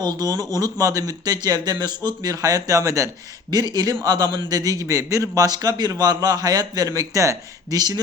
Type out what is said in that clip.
Olduğunu unutmadığı müddetçe evde mesut bir hayat devam eder. Bir ilim adamının dediği gibi bir başka bir varlığa hayat vermekte dişini.